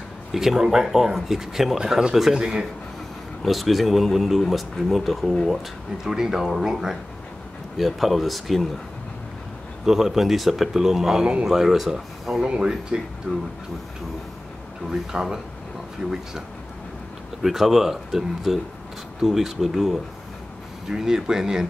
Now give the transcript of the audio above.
It came out all, it came out 100%. No squeezing won't do, must remove the whole wart. Including the root, right? Yeah, part of the skin. Because what happened, this is a papilloma virus. How long will it take to recover? About a few weeks. Recover, the 2 weeks will do. Do you need to put any